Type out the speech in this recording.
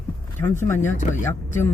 잠시만요. 저 약 좀.